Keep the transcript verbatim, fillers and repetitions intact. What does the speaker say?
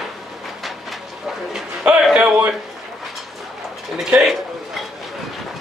All right, cowboy. In the cape.